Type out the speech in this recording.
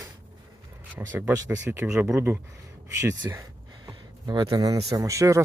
Ось, як бачите, скільки вже бруду в щітці. Давайте нанесемо ще раз.